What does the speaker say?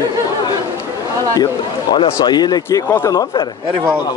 E olha só, e ele aqui, qual é o teu nome, fera? Erivaldo.